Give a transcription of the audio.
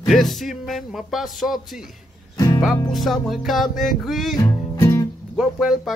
Dé simenn mwen pa sòti, pa pou sa mwen ka mégri. Gwo pwèl pa.